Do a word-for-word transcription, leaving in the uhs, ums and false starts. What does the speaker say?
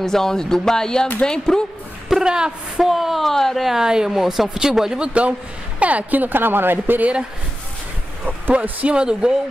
Camisa onze do Bahia vem pro pra fora. Emoção, futebol de botão. É aqui no canal Manoel Pereira. Por cima do gol.